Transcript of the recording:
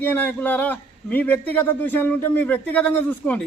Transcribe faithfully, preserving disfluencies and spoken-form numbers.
నాయకులారా, మీ వ్యక్తిగత దూషణలు ఉంటే మీ వ్యక్తిగతంగా చూసుకోండి.